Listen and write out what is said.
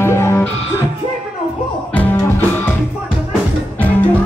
Yeah, to the cave and the wolf. Fundamentals.